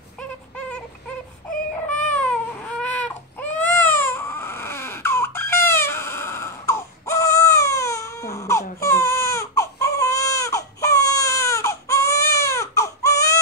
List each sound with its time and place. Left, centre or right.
0.6 s synthetic singing: centre
1.5 s baby cry: left
2.1 s baby cry: centre